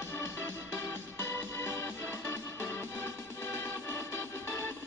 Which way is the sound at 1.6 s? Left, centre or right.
Left.